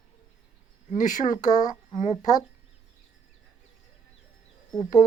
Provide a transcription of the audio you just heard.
निशुल्क मोफत.